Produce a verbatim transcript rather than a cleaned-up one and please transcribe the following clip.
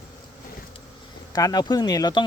การเอาผึ้งเนี่ยเราต้อง